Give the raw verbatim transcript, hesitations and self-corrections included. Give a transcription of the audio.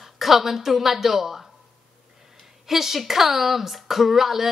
Coming through my door. Here she comes, crawling.